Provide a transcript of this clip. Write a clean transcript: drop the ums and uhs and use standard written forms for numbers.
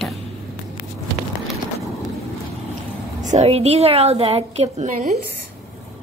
Sorry, these are all the equipments.